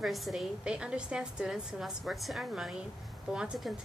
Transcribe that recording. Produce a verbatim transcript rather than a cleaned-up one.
University, they understand students who must work to earn money but want to continue.